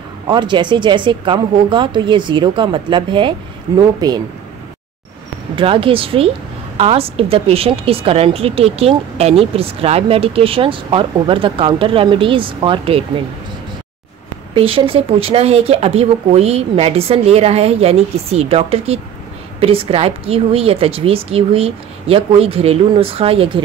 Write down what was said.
और जैसे जैसे कम होगा तो ये ज़ीरो का मतलब है no pain। Drug history. Ask if the patient is currently taking any prescribed medications or over the counter remedies or treatment. Patient से पूछना है कि अभी वो कोई मेडिसिन ले रहा है, यानी किसी डॉक्टर की प्रिस्क्राइब की हुई या तजवीज़ की हुई या कोई घरेलू नुस्खा या।